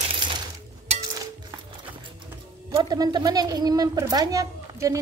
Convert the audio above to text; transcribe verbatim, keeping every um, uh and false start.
Buat teman-teman yang ingin memperbanyak jenis